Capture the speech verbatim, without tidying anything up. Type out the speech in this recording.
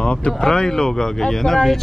अब तो पराए लोग आ गए हैं ना। बीच।